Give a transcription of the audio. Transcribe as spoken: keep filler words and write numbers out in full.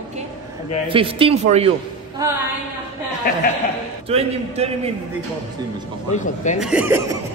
Okay. fifteen for you. twenty, twenty minutes dijo. Sí, mis cojones. ¿Dijo ten?